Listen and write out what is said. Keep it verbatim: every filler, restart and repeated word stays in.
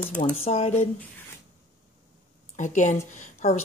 One-sided. Again, Harvest.